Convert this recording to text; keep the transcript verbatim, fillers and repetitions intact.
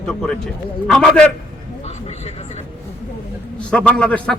করেছে। আমাদের বাংলাদেশ।